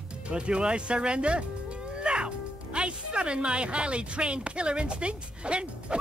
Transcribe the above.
But do I surrender? No! I summon my highly trained killer instincts and...